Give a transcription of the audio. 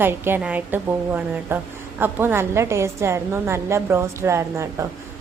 കഴിക്കാനായിട്ട് പോവുകയാണ് കേട്ടോ. അപ്പോൾ നല്ല ടേസ്റ്റായിരുന്നു, നല്ല ബ്രോസ്റ്റഡ് ആയിരുന്നു കേട്ടോ.